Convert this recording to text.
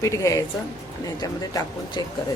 पीठ घ्यायचं आणि ह्याच्यामध्ये टाकून चेक करायचं.